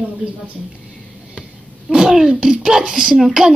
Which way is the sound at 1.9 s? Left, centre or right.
Centre.